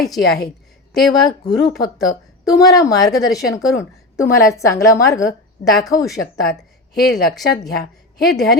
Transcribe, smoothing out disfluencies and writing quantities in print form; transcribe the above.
आहेत, तेव्हा गुरु फक्त तुम्हाला मार्गदर्शन करून तुम्हाला चांगला मार्ग दाखवू शकतात, हे लक्षात घ्या. हे ध्यानी.